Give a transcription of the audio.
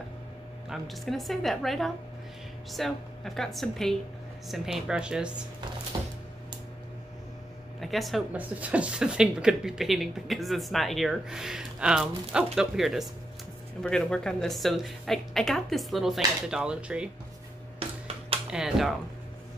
I'm just gonna say that right up. So I've got some paint, some paintbrushes. I guess Hope must have touched the thing we're gonna be painting because it's not here. Oh, nope, here it is. And we're gonna work on this. So I got this little thing at the Dollar Tree, and